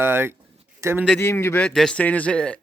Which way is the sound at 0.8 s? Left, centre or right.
Right.